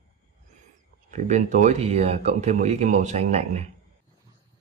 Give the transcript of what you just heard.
Phía bên tối thì cộng thêm một ít cái màu xanh lạnh này.